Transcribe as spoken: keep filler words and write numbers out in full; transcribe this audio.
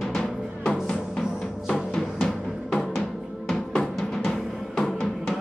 So hard to find.